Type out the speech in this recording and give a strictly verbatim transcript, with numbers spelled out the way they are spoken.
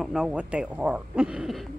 Don't know what they are.